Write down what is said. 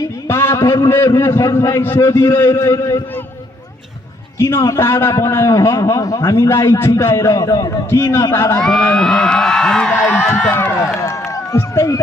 पातहरूले रुखहरूलाई सोधिरहेछ, किन टाढा बनायो ह हामीलाई छुटाएर, किन टाढा बनायो ह हामीलाई छुटाएर। यस्तै।